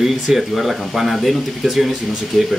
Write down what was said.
Suscribirse y activar la campana de notificaciones si no se quiere perder.